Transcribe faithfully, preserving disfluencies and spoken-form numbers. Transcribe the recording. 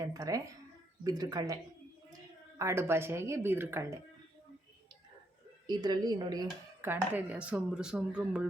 ಅಂತಾರೆ, ಬಿದಿರು ಕಳ್ಳೆ, ಆಡು ಭಾಷೆಯಾಗಿ ಬಿದಿರು ಕಳ್ಳೆ. ಇದರಲ್ಲಿ ನೋಡಿ ಕಾಣ್ತಾ ಇದೆಯಾ, ಸೊಂಬ್ರು ಸೊಂಬ್ರು ಮುಳ್ಳು.